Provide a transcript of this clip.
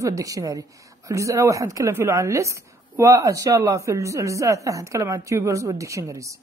وال dictionary. الجزء الأول حنتكلم فيه عن ال list، وان شاء الله في الجزء الثاني حنتكلم عن ال tuples وال dictionaries.